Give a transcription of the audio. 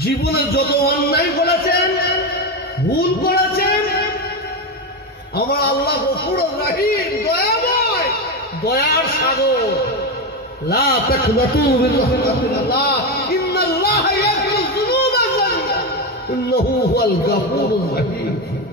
জীবনে যত অন্যায় করেছেন, ভুল করেছেন, আমার আল্লাহ গফুর রহিম, দয়াময়, দয়ার সাগর। লা তাকনাতু মিন রাহমাতিল্লাহ, ইন্নাল্লাহা ইয়াগফিরু যুনুবা জামিআ ইন্নাহু হুয়াল গাফুরুর রহিম।